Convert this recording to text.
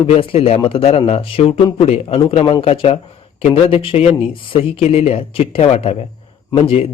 उभे असलेल्या मतदारांना शेवटून पुढे अनुक्रमांकाच्या केंद्राध्यक्ष यांनी सही केलेल्या चिठ्ठ्या वाटाव्या. म्हणजे.